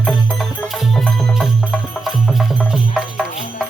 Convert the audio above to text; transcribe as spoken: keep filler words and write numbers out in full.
(no speech)